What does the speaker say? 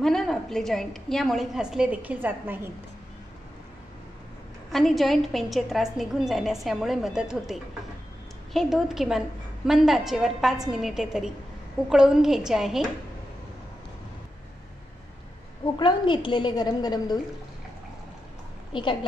म्हणून आपले जॉईंट यामुळे घासले देखील जात नाहीत आणि जॉईंट पेनचे त्रास निघून जाण्यास यामुळे मदत होते. हे दूध किमान मंद आचेवर 5 मिनिटे तरी उकळवून घ्यायचे आहे. उकळवून घेतलेले गरम गरम दूध एका